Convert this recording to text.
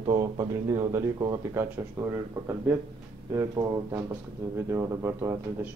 To pagrindinio dalyko, apie ką čia aš noriu ir pakalbėt. Po ten paskutinio video dabar to E30.